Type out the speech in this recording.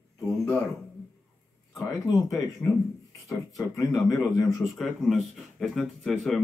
To un daru. Skaitli un pēkšņi starp rindām ieraudzījām šo skaitli, es neticēju saviem.